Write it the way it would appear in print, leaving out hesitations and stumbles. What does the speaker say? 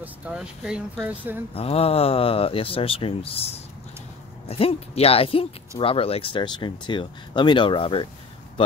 A Starscream person. Ah, yeah, Starscream's. I think Robert likes Starscream too. Let me know, Robert.